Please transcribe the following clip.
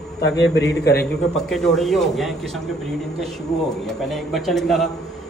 ताकि ये ब्रीड करें, क्योंकि पक्के जोड़े ये हो गए हैं, किस्म के ब्रीड इनके शुरू हो गई है। पहले एक बच्चा निकला था।